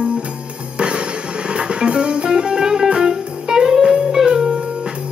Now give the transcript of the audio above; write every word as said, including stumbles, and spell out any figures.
(no speech)